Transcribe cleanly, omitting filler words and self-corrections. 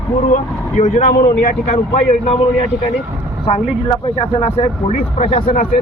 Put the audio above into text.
पूर्व योजना म्हणून या ठिकाणी, उपाययोजना म्हणून या ठिकाणी सांगली जिल्हा प्रशासन असेल, पोलीस प्रशासन असेल.